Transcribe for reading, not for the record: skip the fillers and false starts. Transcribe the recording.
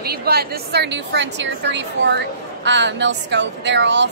But this is our new Frontier 34 mil scope. They're all